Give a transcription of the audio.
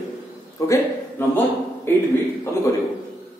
Okay, number 8 ବି ତମେ କରିବ।